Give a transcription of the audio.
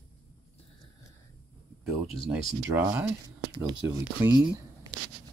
Bilge is nice and dry, relatively clean.